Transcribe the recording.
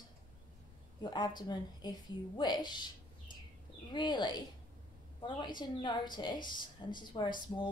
Your abdomen if you wish. But really, what I want you to notice, and this is where a small